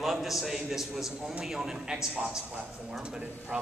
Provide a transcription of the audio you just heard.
Love to say this was only on an Xbox platform, but it probably.